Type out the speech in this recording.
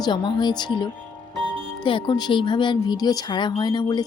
জমা হয়েছিল। তো এখন সেইভাবে আর ভিডিও ছাড়া হয় না বলে।